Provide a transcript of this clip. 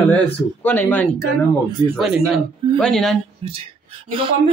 La Yesu. Kuwa na imani. In the name of Jesus. Wewe ni nani? Wewe ni nani? Nikakwambia.